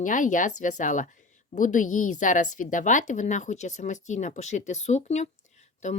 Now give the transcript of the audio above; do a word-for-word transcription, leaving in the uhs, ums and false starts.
Я зв'язала. Буду їй зараз віддавати, вона хоче самостійно пошити сукню. Тому